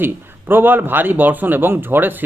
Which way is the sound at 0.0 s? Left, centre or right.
Right.